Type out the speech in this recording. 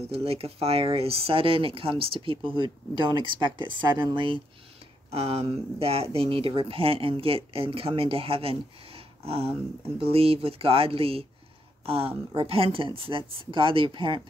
The lake of fire is sudden. It comes to people who don't expect it suddenly, that they need to repent and get and come into heaven, and believe with godly repentance. That's godly